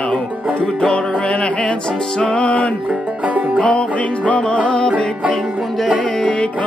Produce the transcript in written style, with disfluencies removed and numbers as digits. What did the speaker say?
To a daughter and a handsome son. Small things, mama, big things one day come.